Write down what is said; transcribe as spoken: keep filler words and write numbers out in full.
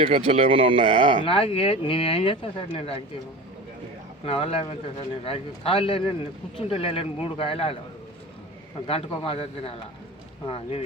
ఖర్చులు ఏమైనా ఉన్నాయా? నాకు ఏ నేనేం చేస్తా సార్, నేను రాజకీయం నా వల్ల ఏమంటే సార్, నేను రాజకీయం కాళ్ళు లేని, నేను కూర్చుంటే లేలేను, మూడు కాయలాలు గంటకో మాదిరి తినాలా. ఆ, నేను.